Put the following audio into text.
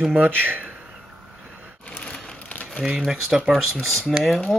Too much. Okay, next up are some snails.